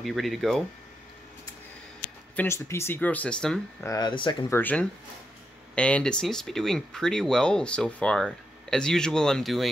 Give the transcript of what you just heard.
Be ready to go. Finished the PCGrow system, the second version, and it seems to be doing pretty well so far. As usual, I'm doing